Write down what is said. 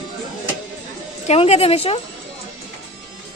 কেমন খেতে মেশো?